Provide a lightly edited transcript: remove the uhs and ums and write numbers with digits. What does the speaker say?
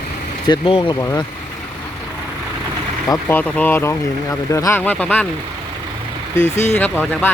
7 โมงแล้วบอกนะ ปั๊มปตทหนองหินครับเดินทางมาประมาณ ตี 4ครับออกจากบ้าน